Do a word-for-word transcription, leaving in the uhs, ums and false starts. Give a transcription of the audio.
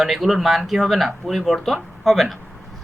কারণ এগুলোর মান কি হবে না, পরিবর্তন হবে না।